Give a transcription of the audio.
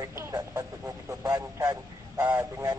Mereka tidak sepatutnya dibebankan dengan.